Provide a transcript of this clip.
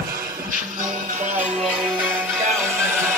Don't you know about rolling down?